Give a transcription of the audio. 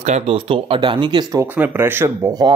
नमस्कार दोस्तों, अडानी के स्टॉक्स में प्रेशर बहुत।